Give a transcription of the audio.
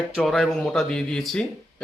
চওড়া এবং মোটা দিয়ে দিয়েছি।